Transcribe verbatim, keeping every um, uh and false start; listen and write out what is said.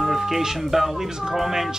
Notification bell, leave us a comment.